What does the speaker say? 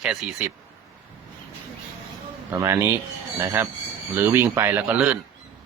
แค่40ประมาณนี้นะครับ หรือวิ่งไปแล้วก็ลื่น